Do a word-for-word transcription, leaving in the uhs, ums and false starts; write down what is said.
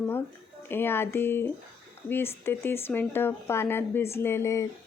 मग हे आधी वीस ते तीस मिनटं पाण्यात भिजलेले.